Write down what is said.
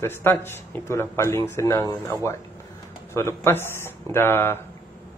Starch, itulah paling senang nak buat. So lepas dah.